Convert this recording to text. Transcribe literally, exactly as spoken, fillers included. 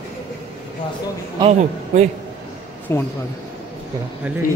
आहो ओए, फोन पर।